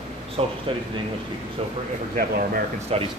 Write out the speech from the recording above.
Social studies and English teachers. So for example, our American Studies.